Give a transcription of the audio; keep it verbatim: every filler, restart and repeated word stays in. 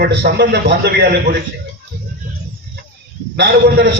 సంబంధ బాంధవ్యాల గురించి నాలుగు వందల.